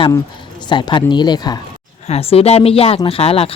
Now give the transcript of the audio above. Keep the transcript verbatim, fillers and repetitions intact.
นำสายพันธุ์นี้เลยค่ะ หาซื้อได้ไม่ยากนะคะราคา